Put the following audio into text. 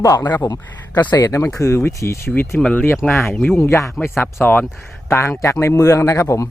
บอกนะครับผมเกษตรเนี่ยมันคือวิถีชีวิตที่มันเรียบง่ายไม่ยุ่งยากไม่ซับซ้อน ต่างจากในเมืองนะครับผม.